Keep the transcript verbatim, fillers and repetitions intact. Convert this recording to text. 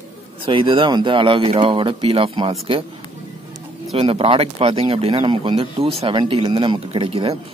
So இதுதான் வந்து அலோவேராவோட peel off mask. So இந்த ப்ராடக்ட் பார்த்தீங்க அப்படின்னா நமக்கு வந்து டூ செவன்ட்டிலேருந்து நமக்கு கிடைக்குது.